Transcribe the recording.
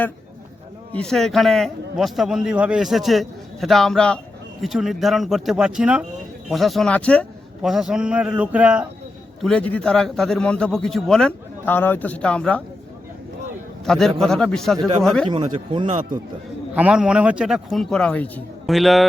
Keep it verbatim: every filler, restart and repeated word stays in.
ইসে এখানে বস্তাবন্দিভাবে এসেছে, সেটা আমরা কিছু নির্ধারণ করতে পারছি না। প্রশাসন আছে, প্রশাসনের লোকরা তুলে যদি তারা তাদের মন্তব্য কিছু বলেন, তাহলে হয়তো সেটা আমরা তাদের কথাটা বিশ্বাসযোগ্যভাবে। কি মনে হচ্ছে, খুন না আত্মহত্যা? আমার মনে হচ্ছে এটা খুন করা হয়েছে। মহিলা।